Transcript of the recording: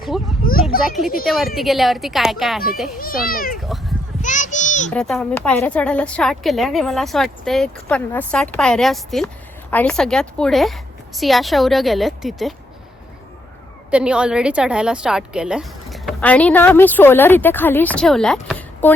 खूप एक्झॅक्टली तिथे वरती गेल्यावरती काय काय आहे ते. So let's go. तर आता आम्ही पायऱ्या चढायला स्टार्ट केल्या आणि मला असं वाटतं एक 50-60 पायऱ्या असतील आणि सगळ्यात पुढे सिया शौर्य गेलेत तिथे, त्यांनी ऑलरेडी चढायला स्टार्ट केलंय. आणि ना आम्ही स्ट्रोलर इथे खालीच ठेवलाय. कोणी.